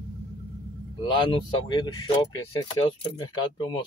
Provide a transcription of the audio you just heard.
Lá no Salgueiro Shopping, Essencial Supermercado Promoção.